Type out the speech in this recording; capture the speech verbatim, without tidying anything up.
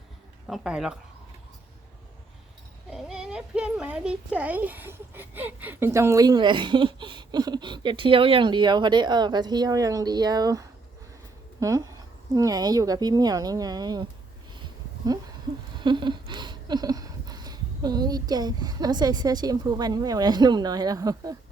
ต้องไปหรอก เนี่ยเนี่ยเพื่อนมาดีใจ ไม่ต้องวิ่งเลย จะเที่ยวอย่างเดียวเขาได้ออกก็เที่ยวอย่างเดียว หืมนี่ไงอยู่กับพี่เหมียวนี่ไง หืม นี่ดีใจน้องใส่เสื้อสีชมพูวันแววเลยหนุ่มน้อยเรา